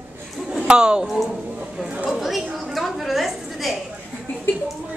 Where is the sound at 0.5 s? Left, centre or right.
Centre.